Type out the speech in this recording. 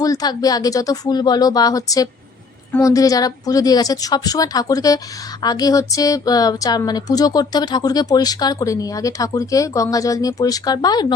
ফুল থাকবে, আগে যত ফুল বলো বা হচ্ছে মন্দিরে যারা পুজো দিয়ে গেছে, সবসময় ঠাকুরকে আগে হচ্ছে মানে পুজো করতে হবে ঠাকুরকে পরিষ্কার করে নিয়ে। আগে ঠাকুরকে গঙ্গা জল নিয়ে পরিষ্কার বা।